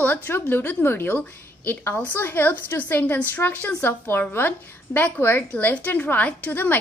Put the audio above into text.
Through Bluetooth module. It also helps to send instructions of forward, backward, left and right to the